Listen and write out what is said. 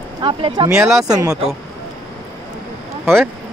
आपल्या मेला असन मग तो. होय.